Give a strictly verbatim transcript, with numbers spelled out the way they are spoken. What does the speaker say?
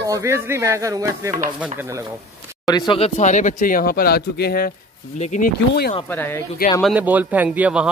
Obviously मैं करूँगा, इसलिए व्लॉग बंद करने लगा हूँ। और इस वक्त सारे बच्चे यहाँ पर आ चुके हैं, लेकिन ये क्यों यहाँ पर आए हैं? क्योंकि अहमद ने बॉल फेंक दिया वहाँ।